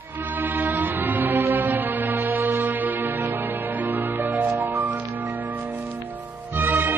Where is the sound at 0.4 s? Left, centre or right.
Right.